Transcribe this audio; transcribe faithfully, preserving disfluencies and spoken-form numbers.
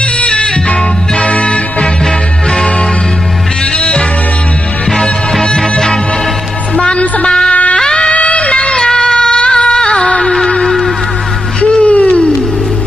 ស្បានស្បាយនឹងអូន។